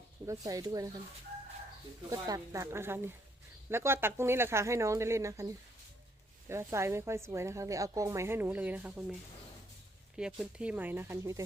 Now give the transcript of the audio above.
ก็ใส่ด้วยนะคะ ก็ตักตักนะคะนี่ แล้วก็ตักตรงนี้แหละค่ะให้น้องได้เล่นนะคะนี่ แต่ว่าทรายไม่ค่อยสวยนะคะเลยเอากองใหม่ให้หนูเลยนะคะคุณแม่ เคลียร์พื้นที่ใหม่นะคะมีแต่